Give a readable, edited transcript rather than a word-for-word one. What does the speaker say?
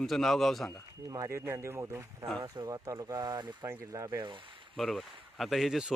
तुमचं नाव, गाव सांगा. मी महादेव ज्ञानदेव मगदूम, राहणार सुळगाव, तालुका निपाणी, जिल्हा बेळगाव. बरोबर. आता हे जे